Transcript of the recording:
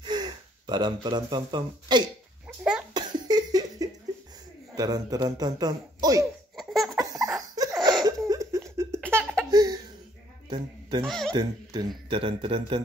Ba-dum, ba-dum, bum, bum. Hey! Dun dun dun dun dun. Oi! Dun dun dun dun dun dun dun dun.